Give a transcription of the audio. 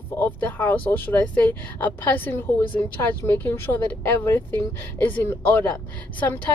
Of the house, or should I say a person who is in charge, making sure that everything is in order. Sometimes.